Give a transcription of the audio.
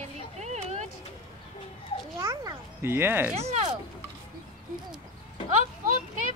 Really good. Yellow. Yes. Yellow. Up, up,